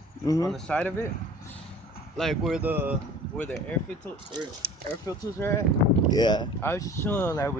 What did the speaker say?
On the side of it, like where the air filters are at. Yeah. I was just chilling on that.